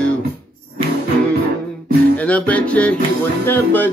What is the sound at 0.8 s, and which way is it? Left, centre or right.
Music, right.